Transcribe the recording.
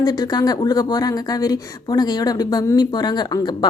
வந்துட்டு இருக்காங்க. உள்ளுக்க போகிறாங்க. காவேரி புனகையோட அப்படி பம்மி போகிறாங்க. அங்கே.